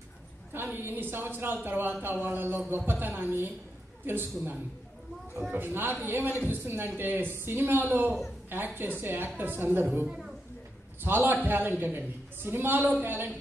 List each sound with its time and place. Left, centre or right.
0.5 s a woman's voice: right
10.0 s speech: centre
11.0 s speech: right